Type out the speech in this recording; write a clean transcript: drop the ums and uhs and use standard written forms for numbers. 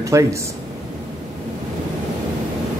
Place.